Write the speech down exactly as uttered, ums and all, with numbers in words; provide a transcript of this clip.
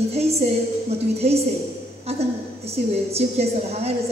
Theise, matui theise, atang si we chief guest la hangai.